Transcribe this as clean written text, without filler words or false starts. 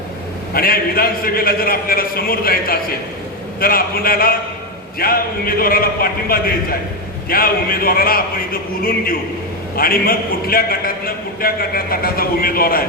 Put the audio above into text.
आणि या विधानसभेला जर आपल्याला समोर जायचं असेल तर आपल्याला ज्या उमेदवाराला पाठिंबा द्यायचा आहे त्या उमेदवाराला आपण इथं बोलून घेऊ आणि मग कुठल्या गटातनं कुठल्या गटाचा उमेदवार आहे.